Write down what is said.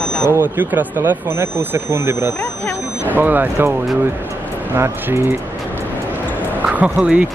Ovo ti ukras telefon neko u sekundi, brate. Pogledajte ovo, ljudi. Znači, koliki.